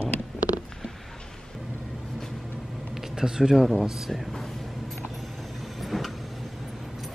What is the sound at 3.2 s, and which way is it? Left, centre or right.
Speech, centre.